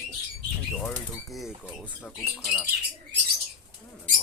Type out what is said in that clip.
জল ঢুকে অবস্থা খুব খারাপ।